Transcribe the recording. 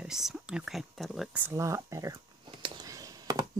Okay, that looks a lot better.